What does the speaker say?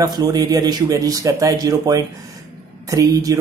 Floor area ratio varies करता है 0.3,